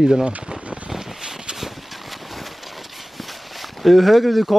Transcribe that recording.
Sidorna. Ju högre du kommer.